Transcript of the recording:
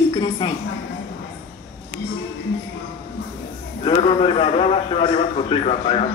意ください。 10番乗り場、ドアが閉まります。ご注意ください。